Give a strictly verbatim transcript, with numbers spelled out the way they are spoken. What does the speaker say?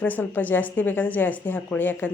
ಸ್ವಲ್ಪ ಜಾಸ್ತಿ ಬೇಕಾದರೆ ಜಾಸ್ತಿ ಹಾಕ್ಕೊಳ್ಳಿ, ಯಾಕಂದರೆ.